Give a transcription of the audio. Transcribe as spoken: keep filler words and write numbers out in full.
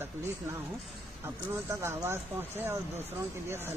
तकलीफ ना हो, अपनों तक आवाज़ पहुँचे और दूसरों के लिए।